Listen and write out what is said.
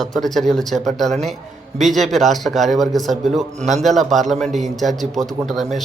సత్వర చర్యలు చేపట్టాలని బీజేపీ రాష్ట్ర కార్యవర్గ సభ్యులు, నంద్యాల పార్లమెంటు ఇన్ఛార్జి పోతుకుంట రమేష్.